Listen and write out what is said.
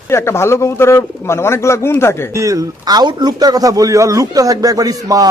একটা ভালো কবুতরের মানে অনেকগুলা গুণ থাকে। আউটলুকটার কথা বলি, আর লুকটা থাকবে একবার স্মার্ট।